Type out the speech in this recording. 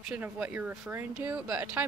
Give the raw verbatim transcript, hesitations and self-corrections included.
Of what you're referring to, but a time.